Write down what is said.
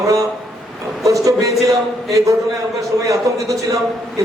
আমরা কষ্ট পেয়েছিলাম এই ঘটনায়, আমরা সবাই আতঙ্কিত ছিলাম।